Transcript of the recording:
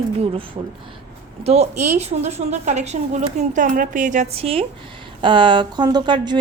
Beautiful. তো এই সুন্দর সুন্দর কালেকশনগুলো কিন্তু আমরা পেয়ে যাচ্ছি খন্দকার।